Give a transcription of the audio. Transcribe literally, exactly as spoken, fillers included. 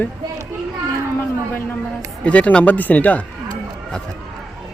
আমার mobile number আছে। এই যে একটা নাম্বার দিচ্ছেন এটা? আচ্ছা।